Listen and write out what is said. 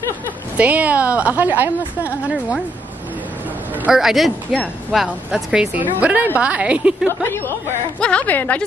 Damn, 100. I almost spent 100 more. Or I did, yeah. Wow, that's crazy. What did I buy? What put you over? What happened? I just